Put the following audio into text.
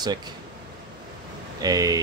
A